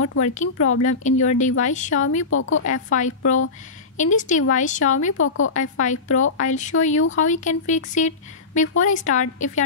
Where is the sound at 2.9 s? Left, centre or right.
Left.